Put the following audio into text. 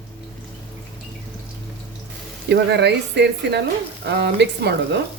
ಇವಾಗ ರೈಸ್ ಸೇರಿಸಿ ನಾನು ಮಿಕ್ಸ್ ಮಾಡೋದು.